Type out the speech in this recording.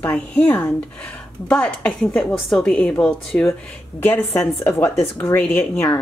By hand, but I think that we'll still be able to get a sense of what this gradient yarn